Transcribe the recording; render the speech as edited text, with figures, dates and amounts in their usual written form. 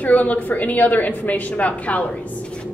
Through and look for any other information about calories.